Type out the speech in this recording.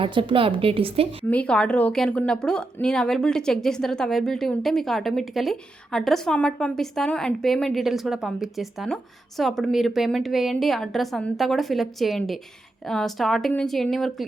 వాట్సాప్లో అప్డేట్ ఇస్తే మీకు ఆర్డర్ ఓకే అనుకున్నప్పుడు నేను అవైలబిలిటీ చెక్ చేసిన తర్వాత అవైలబిలిటీ ఉంటే మీకు automatically address format పంపిస్తాను and payment details కూడా పంపించేస్తాను. సో అప్పుడు మీరు పేమెంట్ వేయండి, అడ్రస్ అంతా కూడా ఫిలప్ చేయండి. స్టార్టింగ్ నుంచి ఎండింగ్ వరకు.